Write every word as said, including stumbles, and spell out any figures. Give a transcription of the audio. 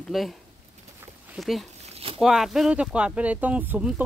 เลย ดูสิ กวาดไม่รู้จะกวาดไปเลยต้องสุมตรง